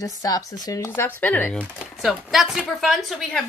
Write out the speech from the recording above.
Just stops as soon as you stop spinning it. So that's super fun. So we have